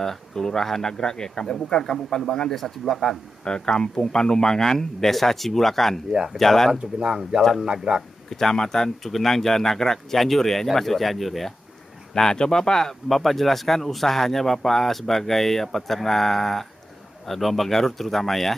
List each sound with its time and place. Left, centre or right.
0.0 s speech: centre; by 1.8 s left
1.8 s speech: centre
2.2 s a man's voice: left
2.5 s speech: centre
3.4 s speech: left; by 6.7 s centre
6.8 s speech: right
8.3 s speech: centre
12.1 s speech: left
13.1 s speech: centre